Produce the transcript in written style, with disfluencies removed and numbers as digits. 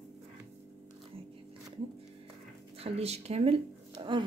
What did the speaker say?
هكذا البنات، تخليش كامل.